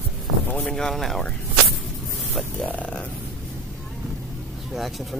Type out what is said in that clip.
I've only been gone an hour. But just relaxing for